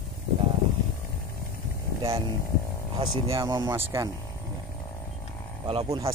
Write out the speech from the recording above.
Nah, dan hasilnya memuaskan. Walaupun